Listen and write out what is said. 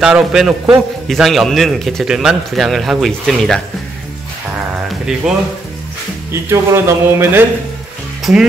따로 빼놓고 이상이 없는 개체들만 분양을 하고 있습니다. 자, 그리고 이쪽으로 넘어오면은.